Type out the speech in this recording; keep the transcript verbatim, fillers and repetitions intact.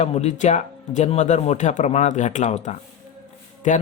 मुलीच्या जन्मदर मोठ्या प्रमाणात घटला होता. त्या.